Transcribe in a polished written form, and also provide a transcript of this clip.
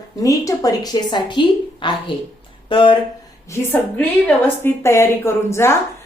नीट परीक्षेसाठी आहे. तर ही सगळी व्यवस्थित तयारी करून जा.